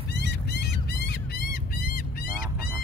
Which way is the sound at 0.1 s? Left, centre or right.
Left.